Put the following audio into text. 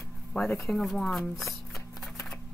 Why the King of Wands?